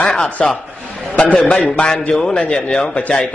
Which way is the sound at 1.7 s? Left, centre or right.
Centre.